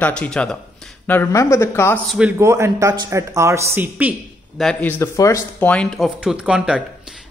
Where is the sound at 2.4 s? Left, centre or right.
Right.